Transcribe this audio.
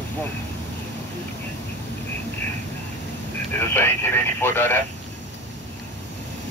Is this for 1884.F?